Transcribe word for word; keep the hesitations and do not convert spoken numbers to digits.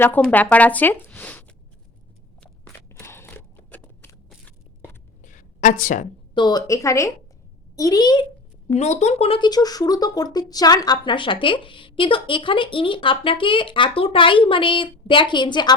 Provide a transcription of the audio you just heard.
রকম ব্যাপার আছে। আচ্ছা, তো এখানে ইনি নতুন কোনো কিছু শুরু তো করতে চান আপনার সাথে, কিন্তু এখানে ইনি আপনাকে এতটাই মানে দেখেন যে।